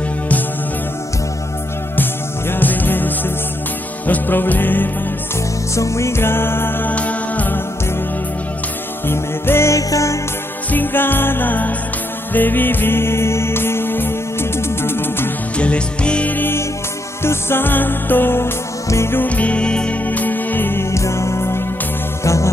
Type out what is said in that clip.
Y a veces los problemas son muy grandes y me dejan sin ganas de vivir. Y el Espíritu Santo me ilumina. Cada